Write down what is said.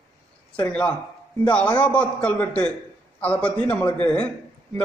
சரிங்களா? இந்த அலகாபாத் கல்வெட்டு அதை பற்றி நம்மளுக்கு இந்த